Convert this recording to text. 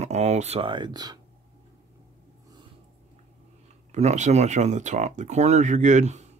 All sides, but not so much on the top. The corners are good.